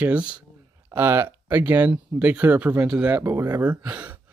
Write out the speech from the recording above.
Again, they could have prevented that, but whatever.